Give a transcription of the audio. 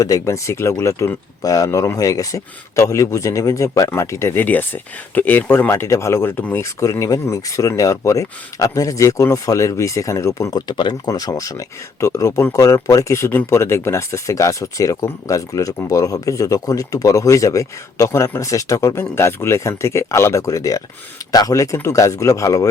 দেখবেন শিকলাগুলো একটু নরম হয়ে গেছে, তাহলে বুঝে নেবেন যে মাটিটা রেডি আছে। তো এরপরে মাটিটা ভালো করে একটু মিক্স করে নেবেন। মিক্স করে নেওয়ার পরে আপনারা যে কোনো ফলের বীজ এখানে রোপণ করতে পারেন, কোনো সমস্যা নেই। তো রোপণ করার পরে কিছুদিন পরে দেখবেন আস্তে আস্তে গাছ হচ্ছে এরকম, গাছগুলো এরকম বড় হবে। যখন একটু বড় হয়ে যাবে তখন আপনারা চেষ্টা করবেন গাছগুলো এখান থেকে আলাদা করে দেওয়ার, তাহলে কিন্তু গাছগুলো ভালোভাবে।